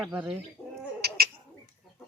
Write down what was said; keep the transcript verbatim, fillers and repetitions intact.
பாரு.